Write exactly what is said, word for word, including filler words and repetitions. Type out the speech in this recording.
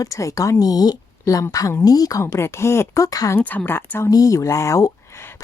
ดเชยก้อนนี้ลำพังหนี้ของประเทศก็ค้างชำระเจ้าหนี้อยู่แล้ว